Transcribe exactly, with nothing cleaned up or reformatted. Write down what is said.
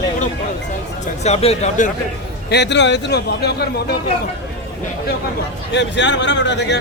சரி சரி, அப்படியே இருக்கு, அப்படியே இருக்கு. ஏ, எடுத்துட்டு வா, எடுத்துட்டு வா. அப்படியே உட்காருமா, அப்படியே உட்காருமா, அப்படியே உட்காருமா. ஏ, யாரும் வர விடாதீங்க.